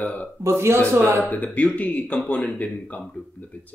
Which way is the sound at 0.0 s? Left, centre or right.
Left.